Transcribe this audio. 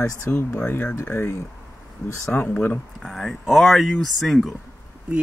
Nice too, boy. You gotta do something with them. All right. Are you single?